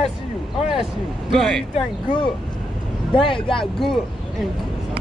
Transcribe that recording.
Asking you. Go ahead. You think good, bad got good, and